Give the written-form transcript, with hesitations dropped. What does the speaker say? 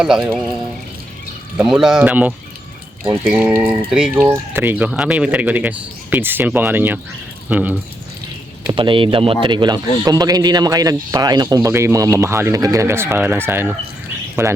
Lang yung damo lang, Damo, konting trigo. Trigo. Ah, may trigo din kayo. Feeds yan po ang ano nyo. Ito pala yung damo at trigo lang. Kumbaga hindi naman kayo nagpakain ng kumbaga yung mga mamahalin na ginagas para lang sa ano. Wala.